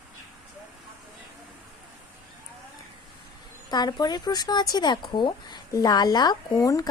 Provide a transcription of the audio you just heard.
তারপরের প্রশ্ন আছে দেখো, লালা কোন